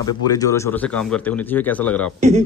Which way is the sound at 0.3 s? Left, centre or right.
Centre.